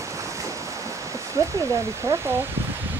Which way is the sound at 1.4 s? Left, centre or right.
Right.